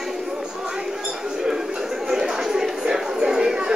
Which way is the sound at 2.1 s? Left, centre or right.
Centre.